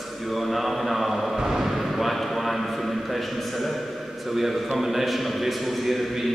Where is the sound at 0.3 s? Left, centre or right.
Centre.